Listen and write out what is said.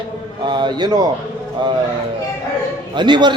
ಏನು ಅನಿವಾರ್ಯ.